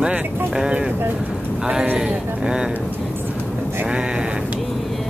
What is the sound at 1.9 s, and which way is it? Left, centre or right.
Speech, centre.